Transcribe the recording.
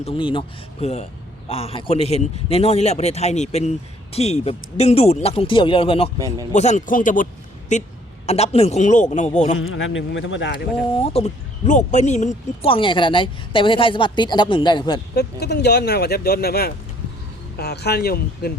ตรงนี้เนาะ เพื่อให้คนได้เห็น แน่นอนอยู่แล้ว ประเทศไทยนี่เป็นที่แบบดึงดูดนักท่องเที่ยวอยู่แล้วเพื่อนเนาะ แม่นๆ บ่ซั่นคงจะบ่ติดอันดับ 1 ของโลกนะบ่โบเนาะ อันดับ 1 มันไม่ธรรมดาเด้ โอ้ โต โลกใบนี้มันกว้างใหญ่ขนาดไหน แต่ประเทศไทยสามารถติดอันดับ 1 ได้นะเพื่อน ก็ต้องย้อนมาว่า ย้อนมาว่าค่านิยมเงิน